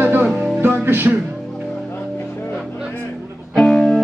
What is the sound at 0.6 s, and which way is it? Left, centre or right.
Music, right.